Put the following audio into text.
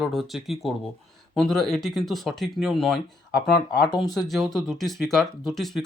হচ্ছে, কি করব? বন্ধুরা, এটি কিন্তু সঠিক নিয়ম নয়। আপনার 8 ওমসের যেহেতু দুটি স্পিকার।